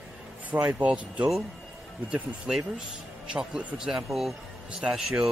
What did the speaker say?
Fried balls of dough with different flavors. Chocolate, for example, pistachio.